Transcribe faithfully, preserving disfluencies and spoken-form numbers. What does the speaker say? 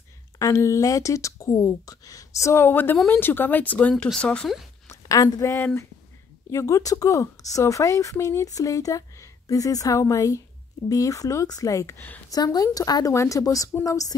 and let it cook. So the moment you cover, it's going to soften and then you're good to go. So five minutes later, this is how my beef looks like. So I'm going to add one tablespoon of